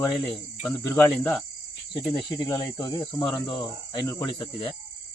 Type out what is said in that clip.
ಬಂದು ಬಿರುಗಾಳಿಯಿಂದ ಶೆಡ್ಡಿಂದ ಶೀಟಿಗಳೆಲ್ಲ ಇತ್ತೋಗಿ ಸುಮಾರು ಒಂದು 500 ಕೋಳಿ ಸತ್ತಿದೆ.